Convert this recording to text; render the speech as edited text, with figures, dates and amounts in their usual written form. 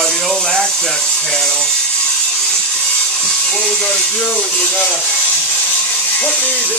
The old access panel. So what we're going to do is we're going to put these